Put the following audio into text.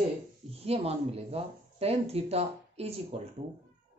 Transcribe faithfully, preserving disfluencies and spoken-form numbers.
ये मान मिलेगा tan theta is equal to।